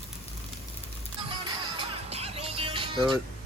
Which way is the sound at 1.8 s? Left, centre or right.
Centre.